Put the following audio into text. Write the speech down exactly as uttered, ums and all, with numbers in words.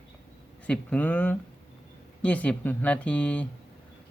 สิบถึง ยี่สิบ นาที